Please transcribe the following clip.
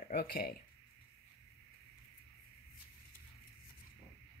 Okay.